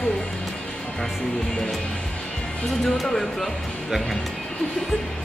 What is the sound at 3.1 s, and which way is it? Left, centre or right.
Speech, centre.